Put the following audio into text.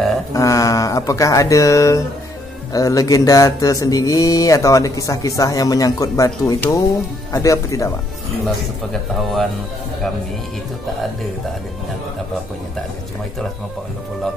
Apakah ada legenda tersendiri atau ada kisah-kisah yang menyangkut batu itu? Ada apa tidak, Pak? Kalau sepengetahuan kami itu tak ada menyangkut apa-apanya, tak ada. Cuma itulah cuma pulau.